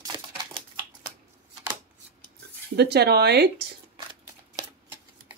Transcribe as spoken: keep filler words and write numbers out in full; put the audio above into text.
The Chariot.